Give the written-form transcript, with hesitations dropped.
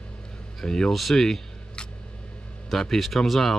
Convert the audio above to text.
And you'll see that piece comes out.